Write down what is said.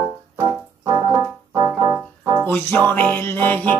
Och jag vill.